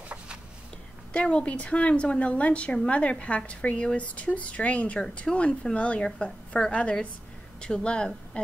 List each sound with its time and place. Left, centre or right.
1.1 s a woman's voice: centre